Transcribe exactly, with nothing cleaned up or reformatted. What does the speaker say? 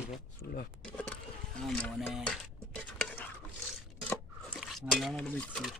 ആ മോനെ, നല്ലോണം മിക്സ് ചെയ്യാം.